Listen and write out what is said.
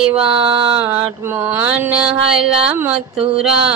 વાટ, મોહન હાયલા મથુરા.